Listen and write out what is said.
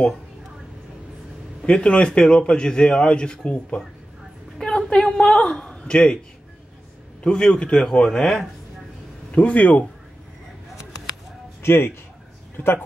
Por que tu não esperou pra dizer, ah, desculpa? Porque eu não tenho mão. Jake, tu viu que tu errou, né? Tu viu. Jake, tu tá com